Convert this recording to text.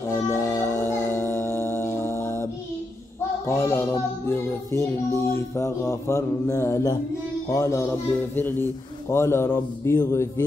أناب. قال رب اغفر لي فغفرنا له. قال رب اغفر لي، قال رب اغفر.